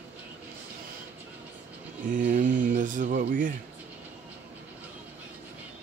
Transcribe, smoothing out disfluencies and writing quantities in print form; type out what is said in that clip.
And this is what we get.